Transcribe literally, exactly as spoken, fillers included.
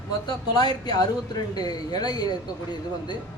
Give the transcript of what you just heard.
மொத்தம் தொள்ளாயிரத்தி அறுபத்தி ரெண்டு இலை இருக்கக்கூடிய இது வந்து.